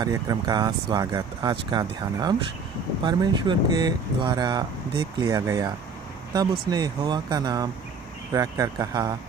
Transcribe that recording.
कार्यक्रम का स्वागत। आज का ध्यानांश परमेश्वर के द्वारा देख लिया गया। तब उसने यहोवा का नाम रखकर कहा,